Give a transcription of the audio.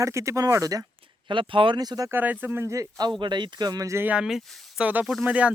झाड किती पण वाढू द्या, ह्याला फवारणी सुद्धा करायचं म्हणजे अवघड आहे इतकं. म्हणजे हे आम्ही 14 फूटमध्ये.